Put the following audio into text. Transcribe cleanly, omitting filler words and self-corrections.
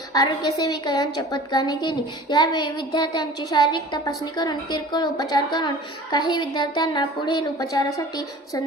आरोग्य सेविका यांच्या पथकाने केली. यावेळी विद्यार्थ्यांची शारीरिक तपासणी करून किरकोळ उपचार करून काही विद्यार्थ्यांना पुढील उपचारासाठी.